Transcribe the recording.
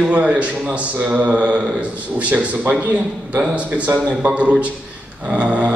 Одеваешь, у нас у всех сапоги, да, специальные по грудь.